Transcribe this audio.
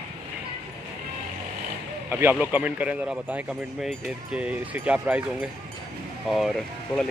अभी आप लोग कमेंट करें, ज़रा बताएं कमेंट में कि इसके क्या प्राइस होंगे। और थोड़ा।